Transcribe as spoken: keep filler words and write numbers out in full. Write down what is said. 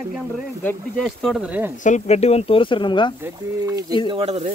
ಗಡ್ಡಿ ಜಾಸ್ತಿ ಹೊಡದ್ರಿ. ಸ್ವಲ್ಪ ಗಡ್ಡಿ ಒಂದ್ ತೋರಿಸ್ರಿ ನಮ್ಗ. ಗಡ್ಡಿ ಜಗ್ಗಿ ಹೊಡದ್ರಿ.